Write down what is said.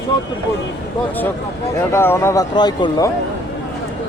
দর্শক, এটা ওনারা ক্রয় করলো।